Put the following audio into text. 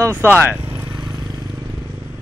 Style.